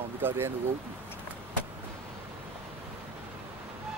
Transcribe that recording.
We go down to Walton.